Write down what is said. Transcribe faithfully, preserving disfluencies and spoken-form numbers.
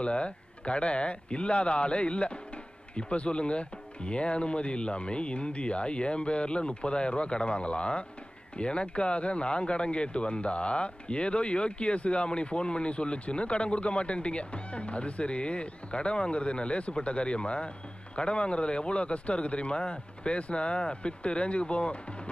கடன் இல்லாத ஆளே இல்ல. இப்ப சொல்லுங்க, ஏன் அனுமதி இல்லாம இந்தியா என் பேர்ல முப்பதாயிரம் ரூபாய் கடன் வாங்கலாம்? எனக்காக நான் கடன் கேட்டு வந்தா ஏதோ யோக்கிய சிகாமணி போன் பண்ணி சொல்லுச்சுன்னு கடன் கொடுக்க மாட்டேன்ட்டீங்க. அது சரி, கடன் வாங்குறது என்ன லேசுப்பட்ட காரியமா? கடன் வாங்குறதுல எவ்வளவு கஷ்டம் இருக்கு தெரியுமா? பேசினா பிட்டு ரேஞ்சுக்கு போவோம்.